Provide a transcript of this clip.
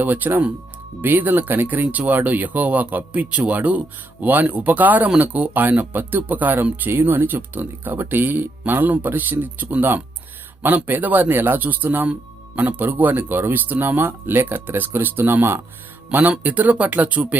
వచనం, బీదలను కనికరించువాడు యెహోవాకు అప్పిచ్చువాడు, వాని ఉపకారమునకు ఆయన ప్రత్యుపకారం చేయును అని చెబుతుంది. కాబట్టి మనల్ని పరిశీలించుకుందాం. మనం పేదవారిని ఎలా చూస్తున్నాం? మన పొరుగువారిని గౌరవిస్తున్నామా లేక తిరస్కరిస్తున్నామా? మనం ఇతరుల పట్ల చూపే